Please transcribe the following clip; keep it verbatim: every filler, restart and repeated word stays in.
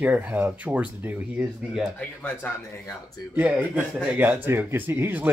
Share of chores to do. He is the uh, I get my time to hang out too, though. Yeah, he gets to hang out too because he, he's.